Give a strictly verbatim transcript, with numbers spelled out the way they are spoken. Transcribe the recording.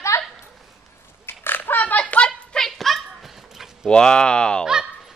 Climb by one, three, up. Wow.